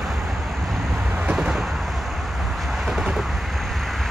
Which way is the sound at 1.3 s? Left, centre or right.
Centre.